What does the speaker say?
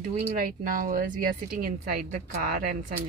Doing right now is we are sitting inside the car and Sanju.